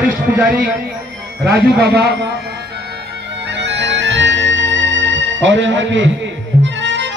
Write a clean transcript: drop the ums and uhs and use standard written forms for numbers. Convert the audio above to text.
वरिष्ठ पुजारी राजू बाबा और यहाँ के।